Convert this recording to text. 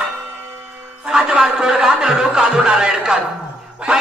అటు వాడు చూడగా నరుడు కాదు, నారాయణ కాదు.